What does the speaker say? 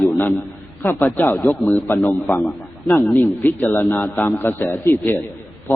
อยู่นั้นข้าพเจ้ายกมือประนมฟังนั่งนิ่งพิจารณาตามกระแสที่เทศพอ